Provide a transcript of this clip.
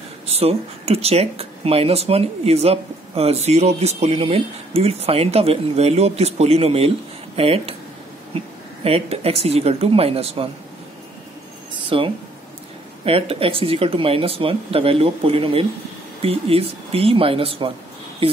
So to check minus 1 is a zero of this polynomial, we will find the value of this polynomial at x is equal to minus 1. So at x is equal to minus 1, the value of polynomial p is p minus 1 is